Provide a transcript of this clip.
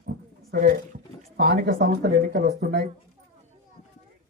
సరే, స్థానిక సంస్థల ఎన్నికలు వస్తున్నాయి.